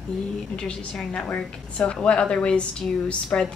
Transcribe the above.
The New Jersey Sharing Network. So what other ways do you spread